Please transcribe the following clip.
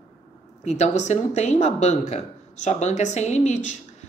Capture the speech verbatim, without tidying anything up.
Então você não tem uma banca, sua banca é sem limite.